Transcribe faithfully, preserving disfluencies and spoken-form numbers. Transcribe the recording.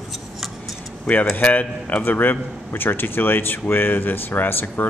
We have a head of the rib, which articulates with the thoracic vertebra.